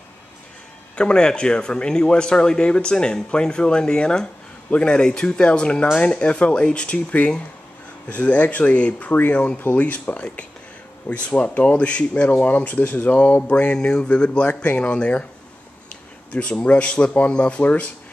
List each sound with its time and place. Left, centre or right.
0.9 s speech: centre
16.3 s speech: centre